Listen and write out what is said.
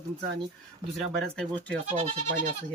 तुमचं आणि दुसऱ्या बऱ्याच काही गोष्टी असो, औषध पाणी असो.